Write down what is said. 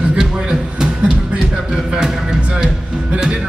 A good way to lead up to the fact that I'm going to tell you that I didn't.